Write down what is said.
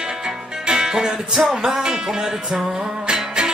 Combien de temps, man, combien de temps?